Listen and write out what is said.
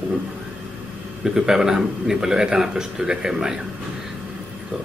Kun nykypäivänä niin paljon etänä pystyy tekemään. Ja